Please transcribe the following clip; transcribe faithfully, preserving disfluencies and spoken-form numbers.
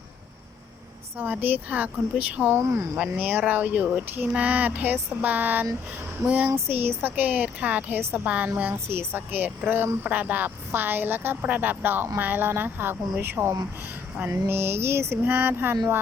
สวัสดีค่ะคุณผู้ชม วันนี้เราอยู่ที่หน้าเทศบาลเมืองศรีสะเกษค่ะ เทศบาลเมืองศรีสะเกษเริ่มประดับไฟแล้วก็ประดับดอกไม้แล้วนะคะคุณผู้ชม วันนี้ ยี่สิบห้า ธันวา